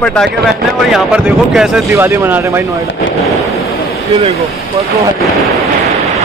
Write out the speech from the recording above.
पटाखे बैठने और यहाँ पर देखो कैसे दिवाली मना रहे हैं भाई नोएडा। ये देखो।